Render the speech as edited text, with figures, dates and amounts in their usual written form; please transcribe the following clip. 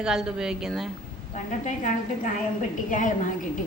കാലത്ത് ഉപയോഗിക്കുന്നത്? പണ്ടത്തെ കാലത്ത് കായം പെട്ടിക്കായമാണ്.